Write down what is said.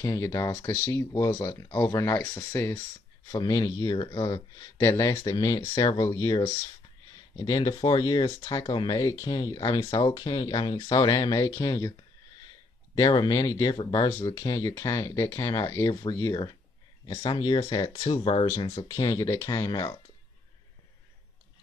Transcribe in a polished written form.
Kenya dolls because she was an overnight success for many years. That lasted several years. And then the 4 years Tyco made Kenya, I mean sold Kenya, I mean sold and made Kenya. There were many different versions of Kenya that came out every year. And some years had two versions of Kenya that came out.